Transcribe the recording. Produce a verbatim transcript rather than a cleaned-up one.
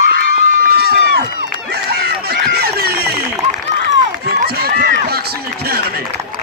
Mister Ray McKibbie from Telco Boxing Academy.